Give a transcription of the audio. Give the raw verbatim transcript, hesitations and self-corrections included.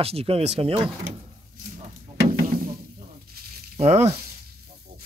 De câmbio esse caminhão? Hã?